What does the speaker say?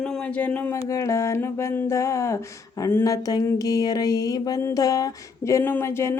ಜನುಮ ಜನುಮಗಳ ಅನುಬಂಧ, ಅಣ್ಣ ತಂಗಿಯರ ಈ ಬಂಧ ಜನುಮ ಜನುಮ.